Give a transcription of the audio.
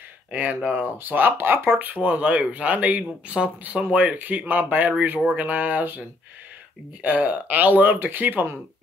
And so I purchased one of those. I need some way to keep my batteries organized, and I love to keep them.